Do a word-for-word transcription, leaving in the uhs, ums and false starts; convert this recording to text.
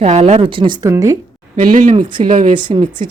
చాలా రుచినిస్తుంది. వెల్లుల్లి మిక్సీలో వేసి మిక్సీ.